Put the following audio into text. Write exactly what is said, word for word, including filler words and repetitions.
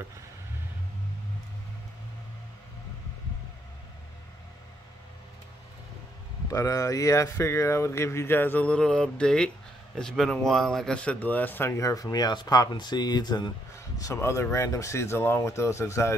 But uh, yeah, I figured I would give you guys a little update. It's been a while. Like I said, the last time you heard from me, I was popping seeds and some other random seeds along with those exotic.